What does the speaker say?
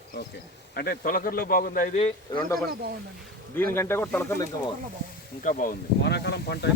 Okay, అంటే తొలకరలో బాగుందా ఇది? రెండో పంట బాగుందండి. దీనికంటే కూడా తొలకరలో ఇంకా బాగుంది. ఇంకా బాగుంది. వానాకాలం పంట.